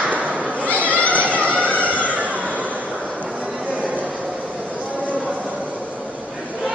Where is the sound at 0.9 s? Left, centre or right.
Left.